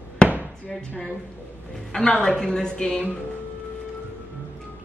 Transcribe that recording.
It's your turn. I'm not liking this game.